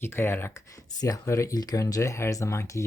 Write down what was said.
yıkayarak. Siyahları ilk önce her zamanki